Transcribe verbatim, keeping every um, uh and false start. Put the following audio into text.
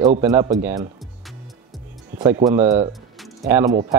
Open up again. It's like when the animal